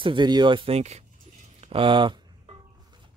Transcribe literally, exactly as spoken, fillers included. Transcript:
The video, I think. Uh,